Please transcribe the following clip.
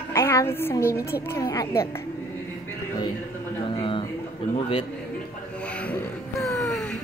I have some baby teeth coming out. Look. Okay, I'm gonna remove it.